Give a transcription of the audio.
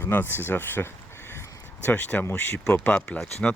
W nocy zawsze coś tam musi popaplać. No.